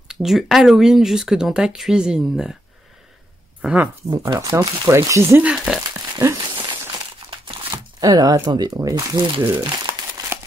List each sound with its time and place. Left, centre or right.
0.1 s speech: centre
3.6 s speech: centre
4.4 s speech: right
5.4 s speech: centre
6.2 s a sound: right
7.7 s a sound: right
8.5 s speech: right
9.1 s speech: right
10.3 s a sound: right